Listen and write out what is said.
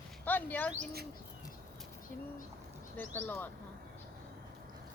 ต้นเดียวกินได้ตลอดค่ะ